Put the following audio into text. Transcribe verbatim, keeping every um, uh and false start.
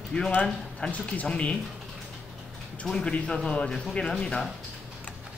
유용한 단축키 정리. 좋은 글이 있어서 이제 소개를 합니다.